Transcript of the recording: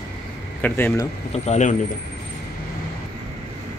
ఇక్కడైతే ఏం లేవు, మొత్తం ఖాళీ ఉండేది.